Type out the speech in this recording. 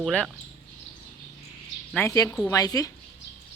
แล้ว ไหนเสียงขู่ใหม่สิ